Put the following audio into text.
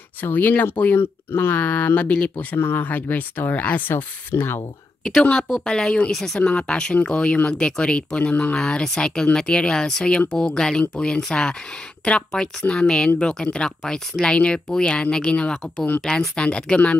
So, yun lang po yung mga mabili po sa mga hardware store as of now. Ito nga po pala yung isa sa mga passion ko, yung mag-decorate po ng mga recycled materials. So, yan po, galing po yan sa truck parts namin, broken truck parts. Liner po yan na ginawa ko pong plant stand at gumamit